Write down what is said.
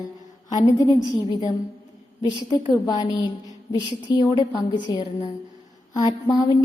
അനുദിന ജീവിതം വിശുദ്ധ കുർബാനയിൽ വിശുദ്ധിയോടെ പങ്കുചേർന്ന് ആത്മാവിന്റെ.